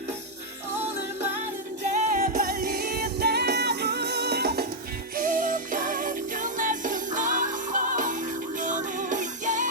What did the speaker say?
오늘만은 제발 이대로 이렇게 끝낼 순 없어. 너무.